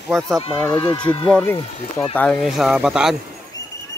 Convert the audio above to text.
What's up mga ka-George? Good morning. Dito tayo ngayon sa Bataan.